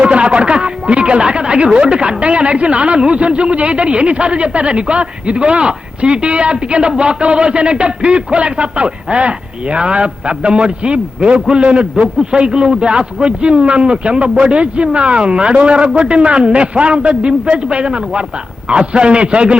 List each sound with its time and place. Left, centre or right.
0.0 s speech: right